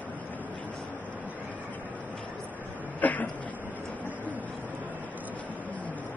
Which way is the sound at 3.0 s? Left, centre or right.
Left.